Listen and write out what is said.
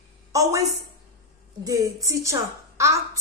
Always dey teach am how.